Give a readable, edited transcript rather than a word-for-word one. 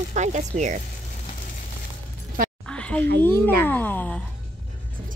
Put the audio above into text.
I guess weird. A hyena.